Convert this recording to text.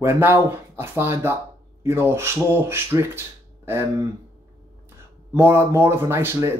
Where now I find that, you know, slow, strict, more of an isolated